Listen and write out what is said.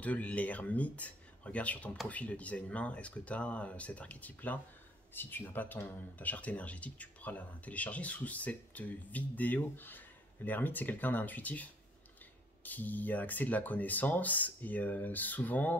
De l'ermite. Regarde sur ton profil de design humain, est-ce que tu as cet archétype-là? Si tu n'as pas ta charte énergétique, tu pourras la télécharger sous cette vidéo. L'ermite, c'est quelqu'un d'intuitif qui a accès de la connaissance et souvent